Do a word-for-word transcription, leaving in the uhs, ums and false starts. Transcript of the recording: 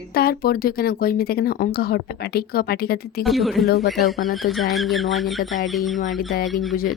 ᱛᱟᱨᱯᱚᱨ ᱫᱚ ᱦᱩᱭᱩᱜ ᱠᱟᱱᱟ ᱜᱚᱧ ᱢᱮᱛᱟᱭ ᱠᱟᱱᱟ ᱚᱱᱠᱟ ᱦᱚᱲ ᱯᱮ ᱯᱟᱹᱴᱤ ᱠᱚᱣᱟ, ᱯᱟᱹᱴᱤ ᱠᱟᱛᱮ ᱛᱤ ᱠᱚᱯᱮ ᱯᱷᱩᱞᱟᱹᱣ ᱠᱟᱛᱟᱣ ᱠᱟᱱᱟ᱾ ᱛᱚ ᱡᱟᱦᱟᱭᱮᱱ ᱜᱮ ᱱᱚᱣᱟ ᱧᱮᱞ ᱠᱟᱛᱮ ᱟᱹᱰᱤ ᱤᱧ ᱢᱟ ᱟᱹᱰᱤ ᱫᱟᱭᱟ ᱜᱤᱧ ᱵᱩᱡᱷᱟᱹᱣ᱾